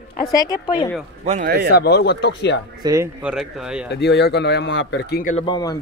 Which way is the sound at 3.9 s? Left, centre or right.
Left.